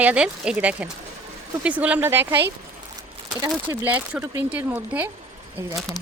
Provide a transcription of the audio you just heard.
ভাইয়াদের। এই যে দেখেন টু পিসগুলো আমরা দেখাই। এটা হচ্ছে ব্ল্যাক ছোট প্রিন্টের মধ্যে, এই যে দেখেন।